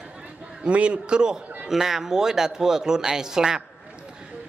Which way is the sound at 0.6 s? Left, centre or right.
Right.